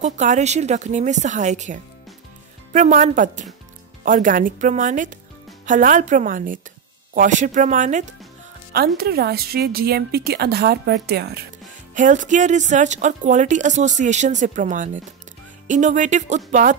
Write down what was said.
को कार्यशील रखने में सहायक है। प्रमाण पत्र: ऑर्गेनिक प्रमाणित, हलाल प्रमाणित, कौशल प्रमाणित, अंतर्राष्ट्रीय GMP के आधार पर तैयार, health care research और क्वालिटी एसोसिएशन से प्रमाणित, इनोवेटिव उत्पाद।